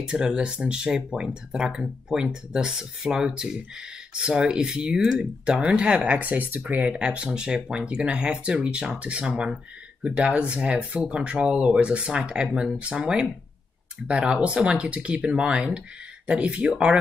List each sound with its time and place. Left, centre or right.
0.0 s speech: centre
4.9 s speech: centre
5.4 s speech: centre